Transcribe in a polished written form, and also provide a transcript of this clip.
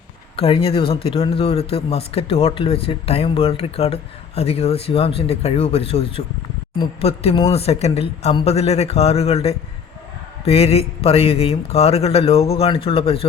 കഴിഞ്ഞ ദിവസം തിരുവനന്തപുരത്ത് മസ്കറ്റ് ഹോട്ടലിൽ വെച്ച് time world record അധികൃതർ ശിവാംശിന്റെ കഴിവ് പരിശോധിച്ചു. 33 സെക്കൻഡിൽ 50-ലേറെ കാറുകളുടെ പേര് പറയുകയും കാറുകളുടെ ലോഗോ കാണിച്ചുള്ള പരിശോധന.